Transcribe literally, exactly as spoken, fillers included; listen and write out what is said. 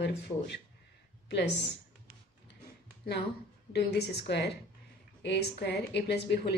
Four plus, now doing this square, a square, a plus b whole.